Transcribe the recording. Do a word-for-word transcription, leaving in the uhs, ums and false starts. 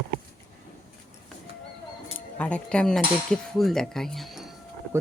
আর একটা আপনাদেরকে ফুল দেখাই।